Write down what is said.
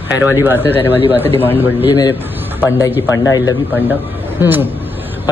खैर वाली बात है, खैर वाली बात है, डिमांड बढ़ रही है मेरे पांडा की। Panda, I love you panda.